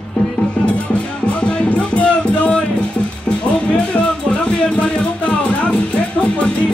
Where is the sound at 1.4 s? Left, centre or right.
Left.